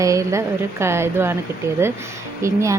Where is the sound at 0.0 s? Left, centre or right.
Centre.